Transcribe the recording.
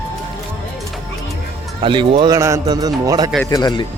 ಅಲ್ಲಿಗೆ ಹೋಗೋಣ ಅಂತಂದ್ರೆ ನೋಡೋಕ್ಕಾಯ್ತಿಲ್ಲ ಅಲ್ಲಿ.